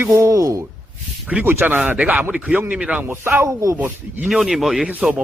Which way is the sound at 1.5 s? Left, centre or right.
Right.